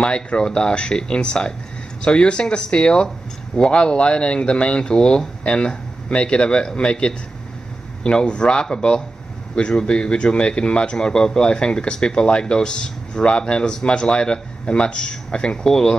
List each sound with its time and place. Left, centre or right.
0.0 s a man's voice: centre